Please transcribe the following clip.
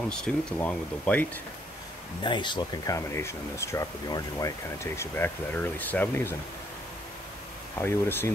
Houndstooth along with the white. Nice looking combination on this truck with the orange and white. Kind of takes you back to that early 70s and how you would have seen